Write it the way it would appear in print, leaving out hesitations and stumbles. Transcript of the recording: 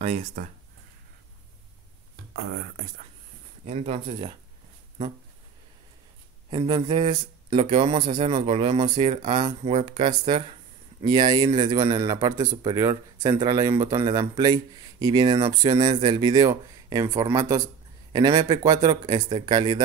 Ahí está. A ver, ahí está. Entonces ya, ¿no? Entonces lo que vamos a hacer, nos volvemos a ir a Webcaster. Y ahí les digo, en la parte superior central hay un botón, le dan play y vienen opciones del video en formatos. En MP4, calidad.